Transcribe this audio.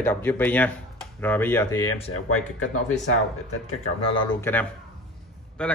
Đọc USB nha. Rồi bây giờ thì em sẽ quay cái kết nối phía sau để test cái cổng ra loa luôn cho anh em. Đây là.